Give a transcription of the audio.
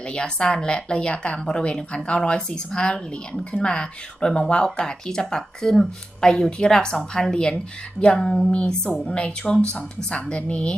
ระยะสั้นและระยะกลางบริเวณ 1,945 เหรียญขึ้นมา โดยมองว่าโอกาสที่จะปรับขึ้นไปอยู่ที่ระดับ 2,000 เหรียญยังมีสูงในช่วง 2-3 เดือนนี้